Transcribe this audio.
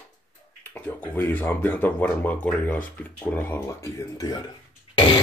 Joku viisaampihan tämän varmaan korjaisi pikkurahallakin, en tiedä.